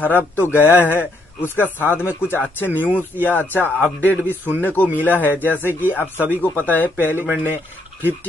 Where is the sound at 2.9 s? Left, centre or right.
Right.